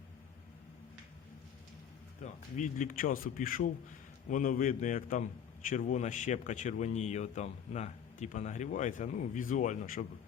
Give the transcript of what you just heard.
Так, відлік часу пішов, воно видно, як там червона щепка червоніє, отам, типа нагрівається, ну, візуально, щоб.